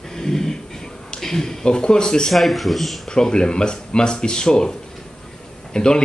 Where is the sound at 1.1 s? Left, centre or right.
Centre.